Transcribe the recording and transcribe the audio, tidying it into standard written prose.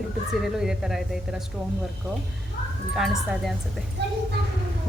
ಊಟದ ಸೀರೆಲೂ ಇದೇ ಥರ ಇದೆ, ಈ ಥರ ಸ್ಟೋನ್ ವರ್ಕು ಇಲ್ಲಿ ಕಾಣಿಸ್ತಾ ಇದೆ ಅನಿಸುತ್ತೆ.